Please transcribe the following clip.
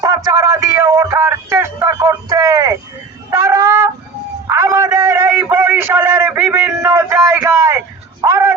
চারা দিয়ে ওঠার চেষ্টা করছে। তারা আমাদের এই বরিশালের বিভিন্ন জায়গায়।